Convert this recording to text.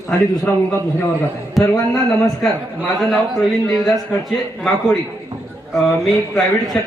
आणि दुसरा मुलगा दुसऱ्या वर्गात आहे. सर्वांना नमस्कार. माझं नाव प्रवीण देवदास खडचे, माकोडी. मी प्रायव्हेट क्षेत्रात.